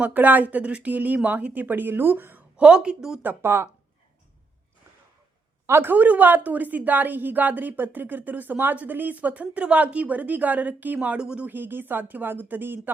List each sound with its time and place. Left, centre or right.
0.0 s a woman's voice: right
1.6 s speech: right
2.6 s a woman's voice: centre
3.4 s speech: right
5.6 s speech: right
5.9 s a woman's voice: right
11.2 s speech: centre
11.4 s a woman's voice: right